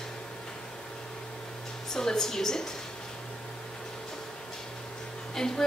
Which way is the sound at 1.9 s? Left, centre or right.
Centre.